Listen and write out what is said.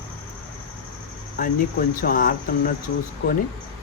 అన్నీ కొంచెం ఆరుతున్న చూసుకొని.